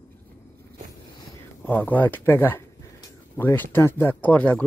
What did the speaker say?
Ó, agora aqui pegar o restante da corda grossa.